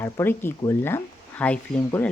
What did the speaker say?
তারপরে কি করলাম, হাই ফ্লেম করে।